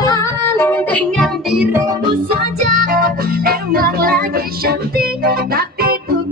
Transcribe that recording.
Dengan dirimu saja. Emang lagi cantik, tapi.